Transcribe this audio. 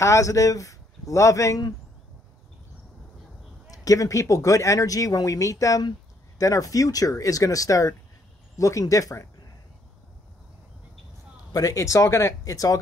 Positive, loving, giving people good energy when we meet them, then our future is going to start looking different. But it's all gonna